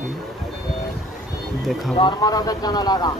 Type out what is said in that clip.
দেখাবো।